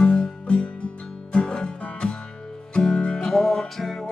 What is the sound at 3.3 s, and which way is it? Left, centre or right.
Music, centre.